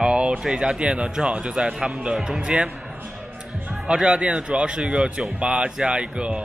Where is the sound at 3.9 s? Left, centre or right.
Right.